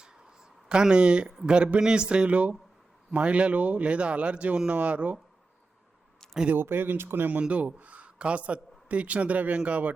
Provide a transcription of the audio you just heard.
కానీ గర్భిణీ స్త్రీలు, మహిళలు లేదా అలర్జీ ఉన్నవారు ఇది ఉపయోగించుకునే ముందు కాస్త తీక్ష్ణ ద్రవ్యం కాబట్టి.